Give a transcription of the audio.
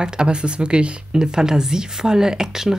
Aber es ist wirklich eine fantasievolle,